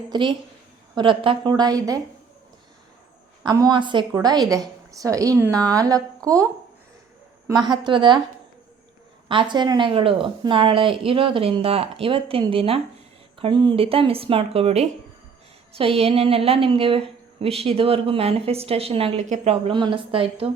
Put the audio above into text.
ಸಾವಿತ್ರಿ ವ್ರತ ಕೂಡ ಇದೆ, ಅಮಾವಾಸ್ಯೆ ಕೂಡ ಇದೆ. ಸೊ ಈ ನಾಲ್ಕು ಮಹತ್ವದ ಆಚರಣೆಗಳು ನಾಳೆ ಇರೋದ್ರಿಂದ ಇವತ್ತಿನ ದಿನ ಖಂಡಿತ ಮಿಸ್ ಮಾಡ್ಕೋಬೇಡಿ. ಸೊ ಏನೇನೆಲ್ಲ ನಿಮಗೆ ವಿಶ್ ಇದುವರೆಗೂ ಮ್ಯಾನಿಫೆಸ್ಟೇಷನ್ ಆಗಲಿಕ್ಕೆ ಪ್ರಾಬ್ಲಮ್ ಅನ್ನಿಸ್ತಾ ಇತ್ತು.